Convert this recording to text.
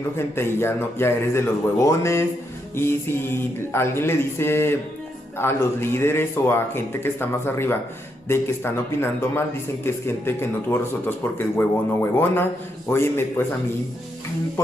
Gente, y ya no, ya eres de los huevones. Y si alguien le dice a los líderes o a gente que está más arriba de que están opinando mal, dicen que es gente que no tuvo resultados porque es huevón o huevona. Óyeme, pues a mí.